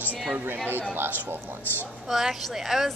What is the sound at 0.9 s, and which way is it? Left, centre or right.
Speech, right.